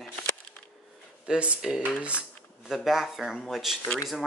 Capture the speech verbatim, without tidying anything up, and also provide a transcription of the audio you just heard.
This is the bathroom, which the reason why